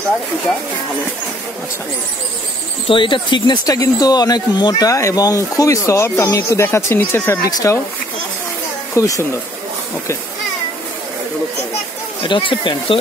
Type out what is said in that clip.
এটা ভালো। আচ্ছা, তো এটা থিকনেসটা কিন্তু অনেক মোটা এবং খুবই সফট। আমি একটু দেখাচ্ছি নিচের ফ্যাব্রিক্সটাও খুবই সুন্দর। ওকে, এটা হচ্ছে প্যান্ট। তো।